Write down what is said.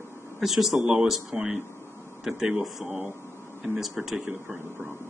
It's just the lowest point that they will fall in this particular part of the problem.